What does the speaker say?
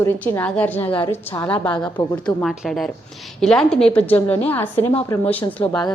గురించి నాగార్జున గారు చాలా బాగా పొగుడుతూ మాట్లాడారు. ఇలాంటి నేపథ్యంలోనే ఆ సినిమా ప్రమోషన్స్లో భాగంగా.